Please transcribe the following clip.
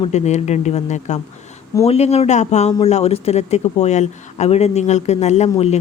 നേരിടേണ്ടി വന്നേക്കാം. മൂല്യങ്ങളുടെ അഭാവമുള്ള ഒരു സ്ഥലത്തേക്ക് പോയാൽ അവിടെ നിങ്ങൾക്ക് നല്ല മൂല്യങ്ങൾ.